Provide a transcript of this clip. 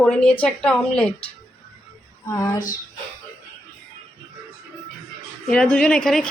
করে নিয়েছে একটা অমলেট, আর এরা দুজন এখানে।